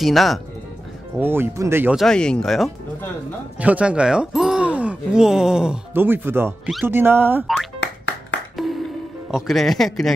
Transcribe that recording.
디나. 오, 이쁜데 여자애인가요? 여자였나? 여잔가요? 우와, 너무 이쁘다. 빅토디나. 그래. 그냥.